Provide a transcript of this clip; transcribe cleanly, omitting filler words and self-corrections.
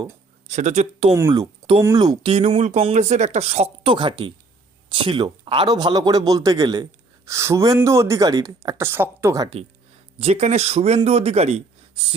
সেটা হচ্ছে তমলুক। তমলুক তৃণমূল কংগ্রেসের একটা শক্ত ঘাঁটি ছিল। আরও ভালো করে বলতে গেলে শুভেন্দু অধিকারীর একটা শক্ত ঘাঁটি, যেখানে শুভেন্দু অধিকারী।